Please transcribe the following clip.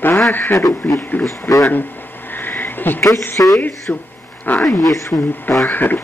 Pájaro, Birlos blanco. ¿Y qué es eso? Ay, es un pájaro.